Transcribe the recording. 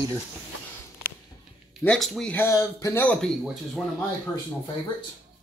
Next we have Penelope, which is one of my personal favorites.